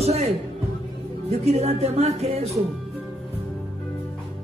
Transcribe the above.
Sé. Dios quiere darte más que eso.